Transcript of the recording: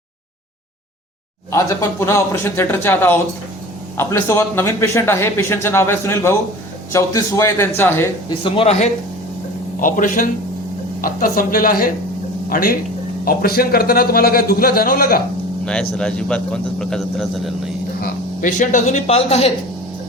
आज आपण पुन्हा ऑपरेशन थिएटरच्या आत आहोत. आपल्यासोबत नवीन पेशंट आहे. पेशंटचं नाव आहे सुनील भाऊ, 34 वय त्यांचं आहे. हे समोर आहेत. ऑपरेशन आत्ता संपलेलं आहे आणि ऑपरेशन करताना तुम्हाला काय दुखलं जाणवलं का? नाही सर, अजिबात कोणत्याच प्रकारचा त्रास झालेला नाही. हा, पेशंट अजूनही पालत आहेत.